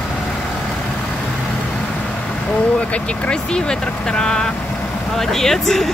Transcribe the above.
Ой, какие красивые трактора. Молодец.